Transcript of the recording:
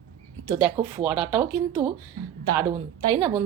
তো দেখো ফোয়ারাটাও কিন্তু দারুণ, তাই না বন্ধু?